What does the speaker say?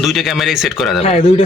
দুইটা ক্যামেরাই সেট করা যাবে? হ্যাঁ, দুইটা।